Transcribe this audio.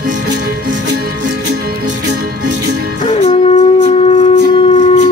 (no speech)